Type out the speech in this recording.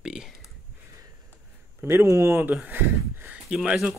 Primeiro mundo. E mais um.